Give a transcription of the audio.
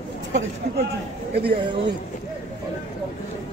কি করছিস? এদিকে।